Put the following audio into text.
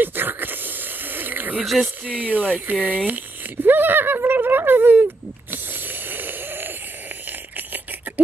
You just do you, Light Fury.